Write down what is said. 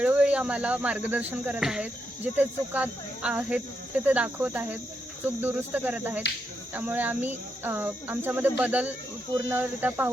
वेळोवेळी आम्हाला मार्गदर्शन करत आहेत. जिथे चुका आहेत तिथे दाखवत आहेत, चूक दुरुस्त करत आहेत. त्यामुळे आम्ही आमच्यामध्ये बदल पूर्णरित्या पाहू.